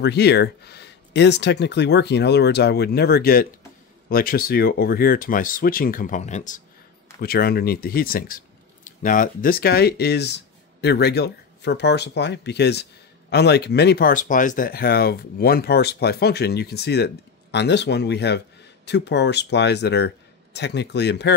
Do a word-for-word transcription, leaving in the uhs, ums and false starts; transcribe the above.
Over here is technically working. In other words, I would never get electricity over here to my switching components, which are underneath the heat sinks. Now, this guy is irregular for a power supply because unlike many power supplies that have one power supply function, you can see that on this one we have two power supplies that are technically in parallel.